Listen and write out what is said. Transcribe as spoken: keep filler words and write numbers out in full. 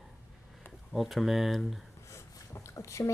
Ultraman. Ultraman.